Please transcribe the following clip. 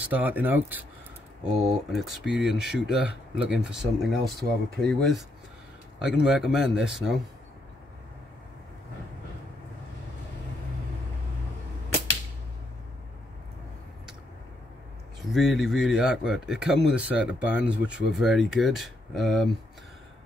Starting out, or an experienced shooter looking for something else to have a play with, I can recommend this now. It's really, really accurate. It came with a set of bands which were very good.